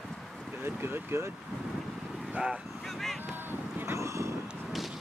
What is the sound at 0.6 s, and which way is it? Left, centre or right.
Speech, right.